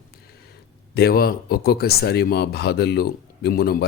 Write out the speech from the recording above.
దేవా, ఒక్కొక్కసారి మా బాధల్లో మిమ్మల్ని.